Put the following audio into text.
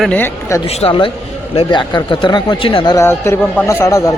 आहे, त्या दिवशी चालू आहे. लय बेकार खतरनाक मच्छी नेणार आहे आज, तरी पण 50-60 हजार.